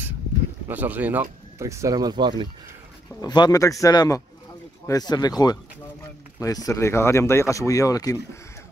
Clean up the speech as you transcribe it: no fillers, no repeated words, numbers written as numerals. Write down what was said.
لا شرجينا. طريق السلامة الفاطمي، فاطمي طريق السلامة. الله يسر لك خويا، الله يسر لك. غادي مضيقه شوية ولكن.